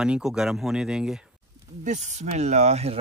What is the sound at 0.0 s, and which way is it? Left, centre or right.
Speech, centre.